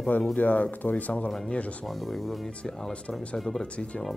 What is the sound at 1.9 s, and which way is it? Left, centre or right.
Speech, centre.